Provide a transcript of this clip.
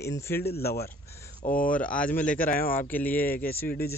Enfield lover. और आज मैं लेकर आया हूँ आपके लिए एक ऐसी वीडियो।